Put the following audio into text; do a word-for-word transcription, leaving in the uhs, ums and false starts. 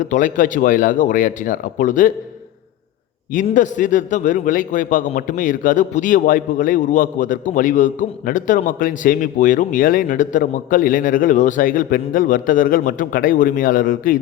தொலைக்காட்சி வாயிலாக உரையாற்றினார். அப்பொழுது, இந்த சீர்திருத்தம் வெறும் விலை குறைப்பாக மட்டுமே இருக்காது, புதிய வாய்ப்புகளை உருவாக்குவதற்கும் வழிவகுக்கும். நடுத்தர மக்களின் சேமிப்பு உயரும். ஏழை, நடுத்தர மக்கள், இளைஞர்கள், விவசாயிகள், பெண்கள், வர்த்தகர்கள் மற்றும் கடை உரிமையாளர்களுக்கு.